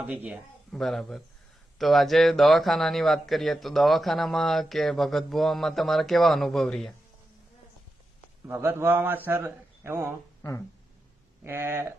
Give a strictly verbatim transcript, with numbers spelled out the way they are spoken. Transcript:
આવી ગયા. બરાબર. તો આજે દવાખાનાની વાત કરીએ તો દવાખાનામાં કે ભગત ભુવામાં તમારા કેવા અનુભવ રહ્યા? ભગત ભુવામાં સર એવું હમ. કે.